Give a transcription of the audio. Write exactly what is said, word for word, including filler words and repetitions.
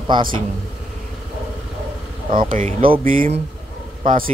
Passing. Okay, low beam, passing.